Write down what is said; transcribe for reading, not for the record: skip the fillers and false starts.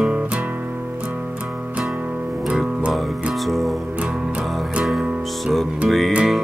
With my guitar in my hand, suddenly.